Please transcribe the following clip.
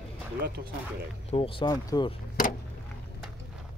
Bular 94 aka. 94.